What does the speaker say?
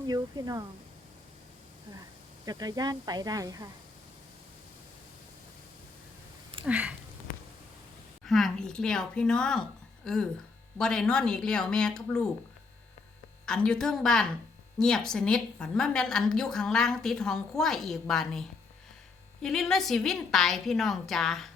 อยู่พี่น้อง ค่ะจักรยานไปได้ค่ะ ห่างอีกแล้วพี่น้อง เออบ่ได้นอนอีกแล้วแม่กับลูก อันอยู่เทิงบ้านเงียบสนิทมันมาแม่นอันอยู่ข้างล่างติดห้องครัวอีกบ้านนี่ อีลินเลยสิวิ่นตายพี่น้องจ๋า